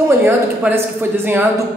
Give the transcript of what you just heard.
Tão alinhado que parece que foi desenhado